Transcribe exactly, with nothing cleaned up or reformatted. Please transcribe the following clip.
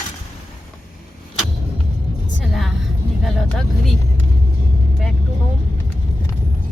चला, निघालो आता घरी, back to home.